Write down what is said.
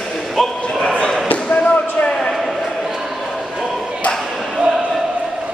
Veloce!